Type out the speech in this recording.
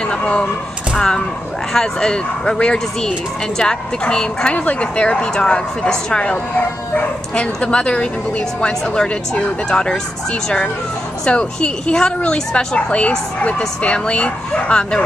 In the home has a rare disease, and Jack became kind of like a therapy dog for this child. And the mother even believes once alerted to the daughter's seizure. So he had a really special place with this family. There